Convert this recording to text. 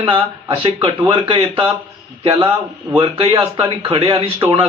ना असे कटवर्क येतात, त्याला वर्कही असतं आणि खडे आणि स्टोन.